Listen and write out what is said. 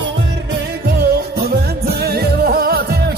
Verme govende.